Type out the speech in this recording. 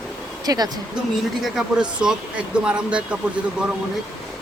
ঠিক আছে। একদম ইউনিটিকা কাপড়ের সফট, একদম আরামদায়ক কাপড়, যেহেতু গরম অনেক।